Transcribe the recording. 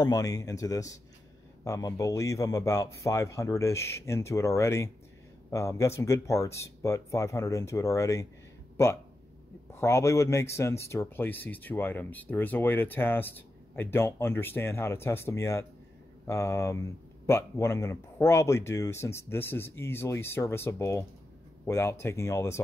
Money into this. I believe I'm about 500-ish into it already. Got some good parts, but 500 into it already. But it probably would make sense to replace these two items. There is a way to test. I don't understand how to test them yet. But what I'm going to probably do, since this is easily serviceable without taking all this